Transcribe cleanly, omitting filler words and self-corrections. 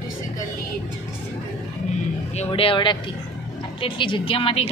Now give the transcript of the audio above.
सी गल्ली, एक छोटीशी गल्ली. એવડે એવડેથી આટલી આટલી જગ્યામાંથી.